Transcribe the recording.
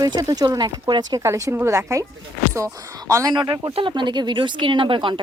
রয়েছে। তো চলুন এক এক করে আজকে কালেকশনগুলো দেখাই। So online order করতে হলে আপনাদেরকে ভিডিওর স্ক্রিনে নাম্বার কন্ট্যাক্ট।